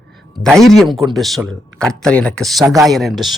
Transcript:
தைரியம் கொண்டு சொல், கர்த்தர் எனக்கு சகாயர் என்று சொல்.